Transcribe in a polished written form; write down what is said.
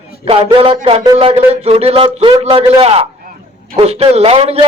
कांड्याला कांडे लागले, जोडीला जोड लागल्या, कुस्ती लावून घ्या.